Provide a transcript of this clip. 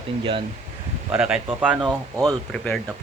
Dyan para kahit papano all prepared na.